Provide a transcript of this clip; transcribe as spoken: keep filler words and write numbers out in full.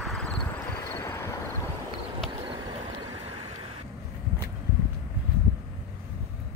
(no speech)